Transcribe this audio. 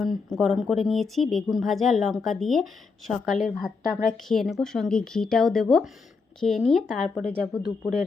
গরম করে নিয়েছি, বেগুন ভাজা লঙ্কা দিয়ে সকালের ভাতটা আমরা খেয়ে নেব, সঙ্গে ঘিটাও দেবো। খেয়ে নিয়ে তারপরে যাব দুপুরের।